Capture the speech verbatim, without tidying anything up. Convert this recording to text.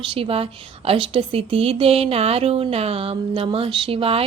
શિવાય. અષ્ટસિદ્ધિ દેનારું નામ નમઃ શિવાય.